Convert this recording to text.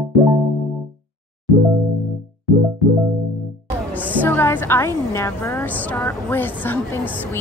So guys, I never start with something sweet.